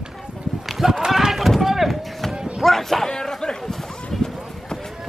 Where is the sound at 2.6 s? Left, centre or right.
Centre.